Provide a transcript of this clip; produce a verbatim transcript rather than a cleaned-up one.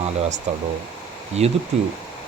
వేస్తాడో ఎదుటి.